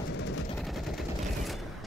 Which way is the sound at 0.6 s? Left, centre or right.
Centre.